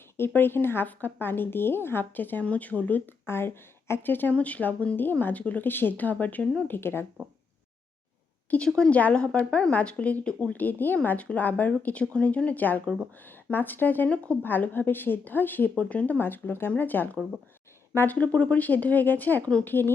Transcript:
এরপর এখানে half cup পানি দিয়ে হাফ চা চামচ হলুদ আর 1 চা চামচ লবণ দিয়ে মাছগুলোকে সেদ্ধ হবার জন্য ঢেকে রাখবো। কিছুক্ষণ জাল হবার পর মাছগুলো একটু উল্টিয়ে দিয়ে মাছগুলো আবারও কিছুক্ষণের জন্য জাল করব। মাছটা যেন খুব ভালোভাবে সেদ্ধ হয় সে পর্যন্ত মাছগুলোকে আমরা জাল করব। মাছগুলো পুরোপুরি সেদ্ধ হয়ে গেছে, এখন উঠিয়ে নিয়ে।